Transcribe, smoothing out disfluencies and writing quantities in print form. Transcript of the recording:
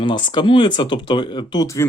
У нас сканується, тобто тут він.